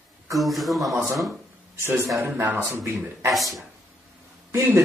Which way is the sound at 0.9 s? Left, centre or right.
Right.